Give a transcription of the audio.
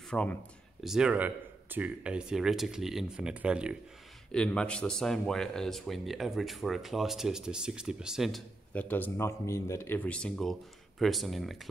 From 0 to a theoretically infinite value. In much the same way as when the average for a class test is 60%, that does not mean that every single person in the